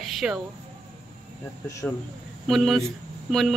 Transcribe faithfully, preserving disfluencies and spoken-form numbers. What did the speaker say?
Special. Special. Munmun Munmun.